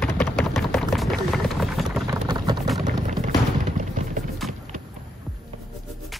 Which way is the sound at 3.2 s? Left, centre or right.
Right.